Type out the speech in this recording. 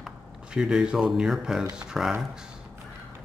A few days old Njerpez tracks.